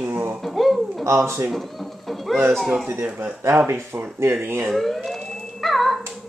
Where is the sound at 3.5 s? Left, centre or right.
Right.